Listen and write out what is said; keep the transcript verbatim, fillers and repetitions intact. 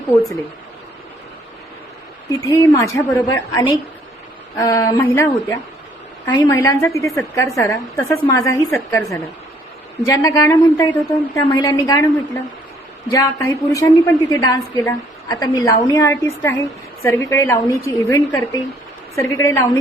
पोहोचले. तिथे माझ्याबरोबर अनेक अ, महिला होत्या. काही महिलांचा तिथे सत्कार झाला, तसंच माझाही सत्कार झाला. ज्यांना गाणं म्हणता येत होतं त्या महिलांनी गाणं म्हटलं, ज्या काही पुरुषांनी पण तिथे डान्स केला. आता मी लावणी आर्टिस्ट आहे. सर्वीकडे लावणीची इव्हेंट करते, सर्वीकडे लावणी.